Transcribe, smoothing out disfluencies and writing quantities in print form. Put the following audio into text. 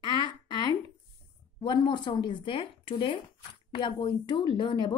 A and one more sound is there. Today we are going to learn about.